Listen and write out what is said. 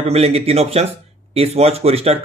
पे मिलेंगे तीन ऑप्शंस, इस वॉच को रिस्टार्ट।